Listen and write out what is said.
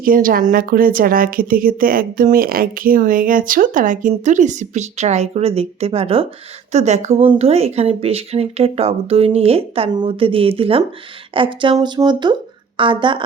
Chicken রান্না করে যারা খেতে খেতে একদমই একঘেয়ে হয়ে গেছো, তারা কিন্তু রেসিপি ট্রাই করে দেখতে পারো। তো দেখো বন্ধুরা, এখানে বেশ খানিকটা টক দই নিয়ে তার মধ্যে দিয়ে দিলাম 1 চামচ মতো আদা।